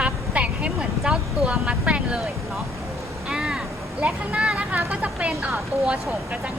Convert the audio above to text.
แต่งให้เหมือนเจ้าตัวมัสแตงเลยเนาะ และข้างหน้านะคะก็จะเป็นตัวโฉมกระจัง